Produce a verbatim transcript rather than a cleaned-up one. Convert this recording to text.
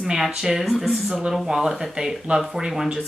Matches. This is a little wallet that they Love forty-one just